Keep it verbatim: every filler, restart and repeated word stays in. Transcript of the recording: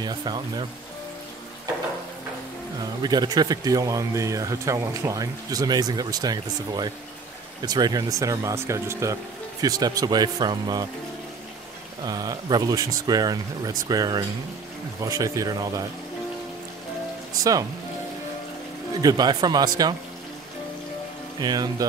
uh, fountain there. Uh, we got a terrific deal on the uh, hotel online. Just amazing that we're staying at the Savoy. It's right here in the center of Moscow, just a few steps away from uh, uh, Revolution Square and Red Square and the Bolshoi Theater and all that. So, goodbye from Moscow. And uh,